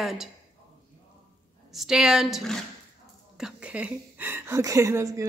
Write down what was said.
Stand. Okay. Okay, that's good.